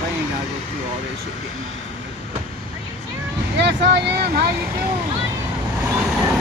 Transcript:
I ain't gotta go through all this shit getting my Are you Gerald? Yes, I am. How you doing?